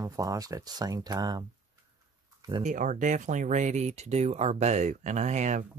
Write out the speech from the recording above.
Camouflaged at the same time. Then we are definitely ready to do our bow, and I have